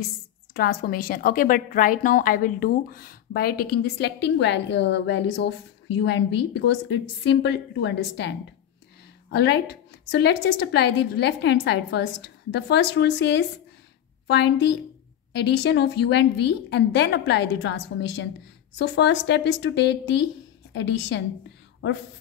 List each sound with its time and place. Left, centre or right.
0.6 s a woman's voice: left